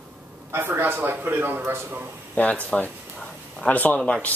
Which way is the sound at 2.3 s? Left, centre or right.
Left.